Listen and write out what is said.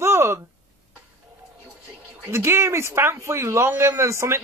Though, the game is thankfully longer than Sonic.